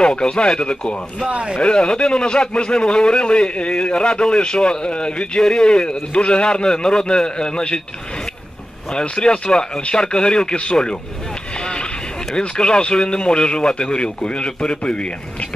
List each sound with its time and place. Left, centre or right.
0.0 s a man's voice: left
1.3 s speech: right
1.6 s a man's voice: left
8.9 s a man's voice: left
11.5 s vehicle: left
12.4 s a man's voice: left